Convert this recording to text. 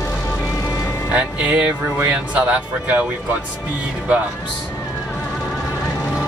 And everywhere in South Africa we've got speed bumps.